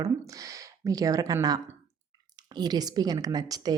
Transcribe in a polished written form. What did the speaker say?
మీకు ఎవరికన్నా ఈ రెసిపీ కనుక నచ్చితే.